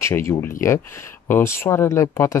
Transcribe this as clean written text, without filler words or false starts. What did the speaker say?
iulie, soarele poate